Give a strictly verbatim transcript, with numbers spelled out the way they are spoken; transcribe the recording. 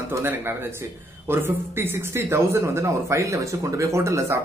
வந்து எனக்கு நடந்துச்சு. ஒரு fifty sixty thousand வந்து நான் ஒரு ஃபைல்ல வச்சு கொண்டு போய் ஹோட்டல்ல சாப்பிட்டேன்.